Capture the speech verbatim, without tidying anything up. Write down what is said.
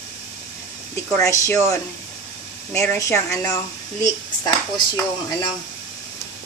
Dekorasyon. Meron siyang ano, leeks. Tapos yung ano,